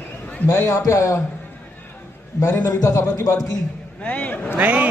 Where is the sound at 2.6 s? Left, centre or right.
Left.